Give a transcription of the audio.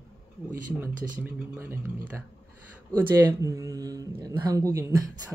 20만 짯이면 6만원입니다. 어제 한국인.